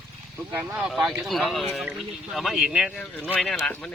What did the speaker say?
สงกรานต์มาเอาปลาเขียน เอามาอีกเนี่ย น้อยแน่ละมัน